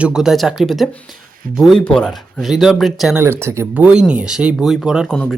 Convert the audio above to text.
যোগ্যতায় চাকরি পেতে বই পড়ার, হৃদয় আপডেট চ্যানেলের থেকে বই নিয়ে সেই বই পড়ার কোনো।